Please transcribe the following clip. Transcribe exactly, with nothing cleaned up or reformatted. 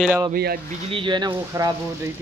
अलावा भाई आज बिजली जो है ना वो ख़राब हो रही थी।